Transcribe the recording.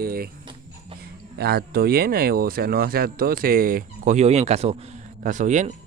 Adaptó bien, o sea, no se adaptó, se cogió bien, cazó bien.